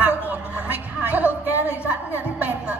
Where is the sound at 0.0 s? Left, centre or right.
Right.